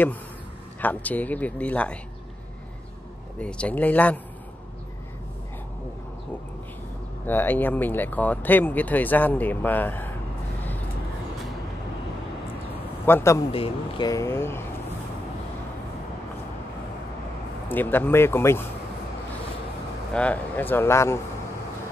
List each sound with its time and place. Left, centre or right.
0.7 s speech: centre
3.3 s speech: centre
7.2 s speech: centre
13.0 s speech: centre
13.5 s speech: left
17.6 s speech: centre
20.2 s speech: centre